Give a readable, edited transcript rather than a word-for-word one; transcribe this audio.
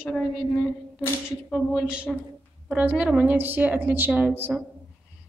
Шаровидные, тоже чуть побольше. По размерам они все отличаются.